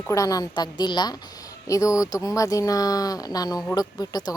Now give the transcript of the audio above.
ಕೂಡ ನಾನು ತೆಗ್ದಿಲ್ಲ. ಇದು ತುಂಬ ದಿನ ನಾನು ಹುಡುಕ್ಬಿಟ್ಟು.